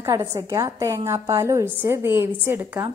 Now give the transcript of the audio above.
കടച്ചക്ക തേങ്ങാപ്പാൽ ഒഴിച്ച് വേവിച്ചെടുക്കാം.